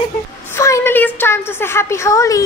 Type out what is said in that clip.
Finally, it's time to say happy Holi.